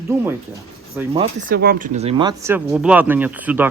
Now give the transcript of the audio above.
Думайте, займатися вам чи не займатися. В обладнання сюди.